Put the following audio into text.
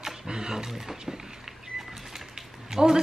Oh, this